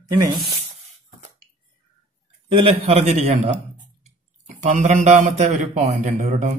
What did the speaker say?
ഇനി ഇതിൽ അറിഞ്ഞിരിക്കേണ്ട 12-ാമത്തെ ഒരു പോയിന്റ് ഉണ്ട്. ഒരു.